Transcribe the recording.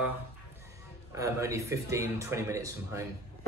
Only 15-20 minutes from home.